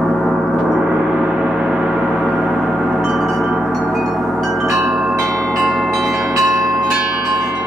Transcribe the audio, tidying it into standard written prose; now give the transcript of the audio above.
(no speech)